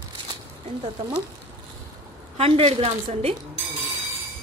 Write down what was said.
ఎంత అత్తమ్మ? 100 గ్రామ్స్ అండి.